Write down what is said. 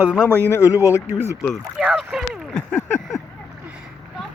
Ama yine ölü balık gibi zıpladın.